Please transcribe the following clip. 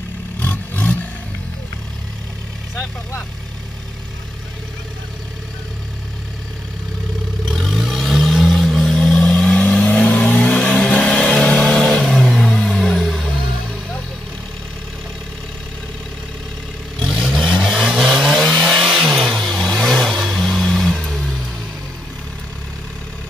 Sai para lá.